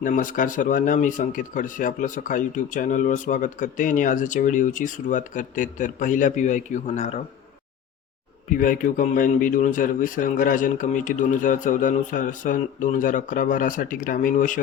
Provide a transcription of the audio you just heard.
नमस्कार सर्वांना, मी संकेत खडसे आपलं सखा यूट्यूब चॅनलवर स्वागत करते आणि आजच्या व्हिडिओची सुरुवात करते. तर पहिला PYQ होणार. PYQ combine B 2020 Rangarajan committee 2014नुसार सन 2011-12साठी ग्रामीण व शहरी.